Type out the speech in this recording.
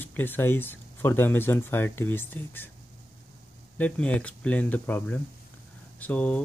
Display size for the Amazon FireTV sticks. Let me explain the problem. So